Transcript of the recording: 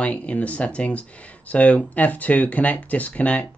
In the settings. So F2, connect, disconnect.